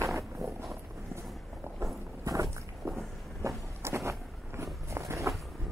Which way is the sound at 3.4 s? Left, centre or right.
Right.